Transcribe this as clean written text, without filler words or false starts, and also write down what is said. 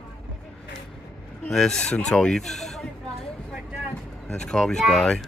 There's St Ives. There's Carbis Bay.